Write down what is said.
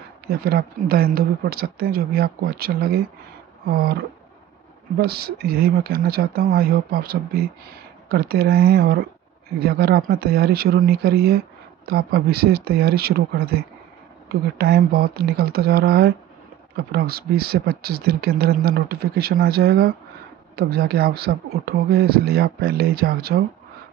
या फिर आप the Hindu भी पढ़ सकते हैं, जो भी आपको अच्छा लगे। और बस यही मैं कहना चाहता हूँ। I hope आप सब भी करते रहें और अगर आपने तैयारी शुरू नहीं करी है तो आप अभी से तैयारी शुरू कर दें, क्योंकि टाइम बहुत निकलता जा रहा है। अप्रॉक्स 20 से 25 दिन के अंदर अंदर नोटिफिकेशन आ जाएगा, तब जाके आप सब उठोगे, इसलिए आप पहले ही जाग जाओ।